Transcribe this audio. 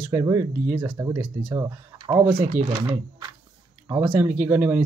Square भयो, डिए जस्ताको त्यस्तै छ। अब चाहिँ के गर्ने? अब चाहिँ हामीले के गर्ने भने।